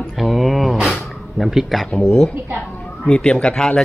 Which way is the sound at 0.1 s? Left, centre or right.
Centre.